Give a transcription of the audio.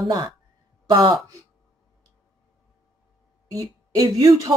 that. But if you told